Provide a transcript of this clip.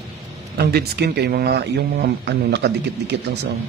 Ang dead skin kay yung mga ano nakadikit-dikit lang sa.